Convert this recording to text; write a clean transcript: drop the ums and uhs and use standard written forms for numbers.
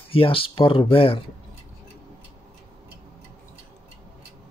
Gracias por ver.